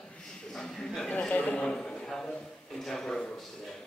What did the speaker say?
It's really wonderful. We have them contemporary works today.